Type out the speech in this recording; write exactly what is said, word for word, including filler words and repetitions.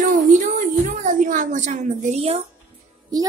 know, you know, you know that we don't have much time on the video. You know.